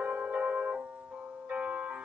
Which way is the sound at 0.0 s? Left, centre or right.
Right.